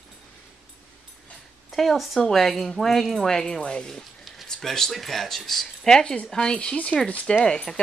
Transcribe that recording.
Tail's still wagging, wagging, wagging, wagging. Especially Patches. Patches, honey, she's here to stay.